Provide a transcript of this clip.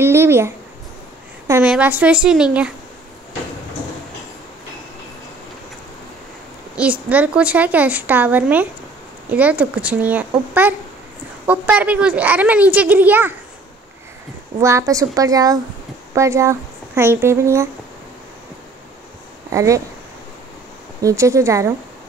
बिल्ली भी है, मेरे पास तो ऐसी नहीं है। इधर कुछ है क्या इस टावर में? इधर तो कुछ नहीं है। ऊपर, ऊपर भी कुछ नहीं। अरे मैं नीचे गिर गया। वापस ऊपर जाओ, ऊपर जाओ, कहीं पे भी नहीं है। अरे नीचे क्यों जा रहा हूँ?